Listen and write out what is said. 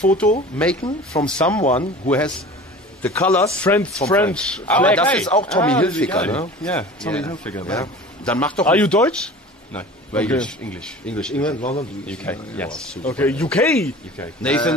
Photo maken from someone who has the colors French, from French. Aber das ist auch Tommy Hilfiger, ne? Yeah, Tommy Hilfiger. Ja. Dann mach doch. Are you Deutsch? No. English, English. English, England, London? UK, yes. Okay, UK. UK. Nathan.